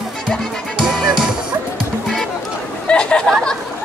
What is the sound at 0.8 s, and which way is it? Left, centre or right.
Music, centre.